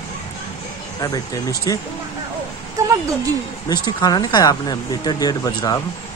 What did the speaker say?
है बेटे मिष्टी, कमर दुगी। मिष्टी खाना नहीं खाया आपने बेटा? 1:30 बज रहा अब।